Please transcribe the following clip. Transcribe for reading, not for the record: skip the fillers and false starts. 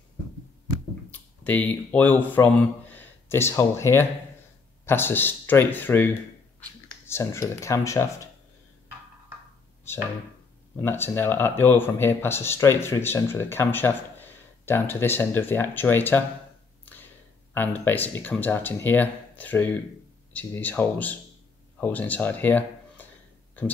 The oil from this hole here passes straight through the centre of the camshaft. So when that's in there like that, the oil from here passes straight through the centre of the camshaft down to this end of the actuator and basically comes out in here through, see these holes inside here, comes